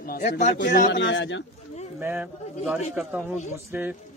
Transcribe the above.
एक बार फिर आप मैं गुजारिश करता हूँ दूसरे।